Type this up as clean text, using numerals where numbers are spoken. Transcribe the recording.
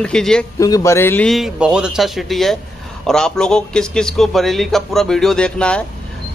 कीजिए, क्योंकि बरेली बहुत अच्छा सिटी है और आप लोगों को किस किस को बरेली का पूरा वीडियो देखना है।